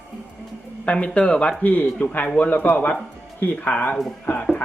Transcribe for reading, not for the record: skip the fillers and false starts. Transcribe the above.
ตั้งมิเตอร์วัดที่จุก high volt แล้วก็วัดที่ขา